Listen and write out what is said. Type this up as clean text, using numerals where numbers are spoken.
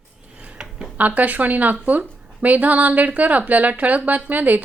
आकाशवाणी नागपूर, मेधा नांदेडकर आपल्याला ठळक बातम्या देत.